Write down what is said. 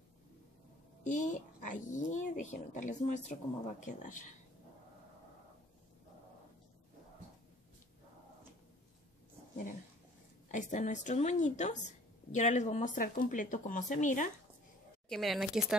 Y allí, déjenme, les muestro cómo va a quedar. Miren, ahí están nuestros moñitos. Y ahora les voy a mostrar completo cómo se mira. Que miren, aquí está.